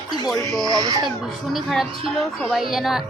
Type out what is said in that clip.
কি বলবো, অবস্থা ভীষণই খারাপ ছিল। সবাই যেন।